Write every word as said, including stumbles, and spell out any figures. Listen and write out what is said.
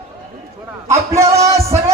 आपल्याला सगळ्या.